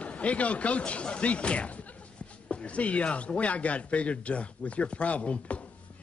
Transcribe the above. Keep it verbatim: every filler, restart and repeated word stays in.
Here you go, Coach. Decaf. You see, uh, the way I got it figured uh, with your problem,